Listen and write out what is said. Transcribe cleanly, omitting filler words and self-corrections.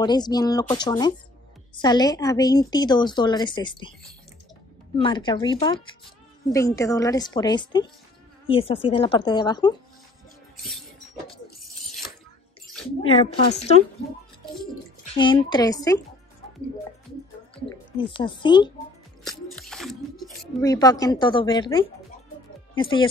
Bien locochones. Sale a $22 este. Marca Reebok, $20 por este. Y es así de la parte de abajo. Aeropostale en 13. Es así. Reebok en todo verde. Este ya